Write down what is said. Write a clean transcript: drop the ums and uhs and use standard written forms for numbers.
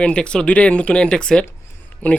এনটেক্স দুইটাই নতুন এনটেক্সের। উনি।